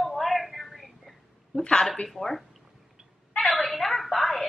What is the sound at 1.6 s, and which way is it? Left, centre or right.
Speech, left.